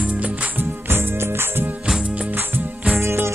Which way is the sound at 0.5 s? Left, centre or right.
Right.